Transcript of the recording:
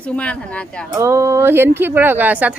สุมานหนนะจ้ะ โอ้เห็นคลิปแล้วก็ศรัท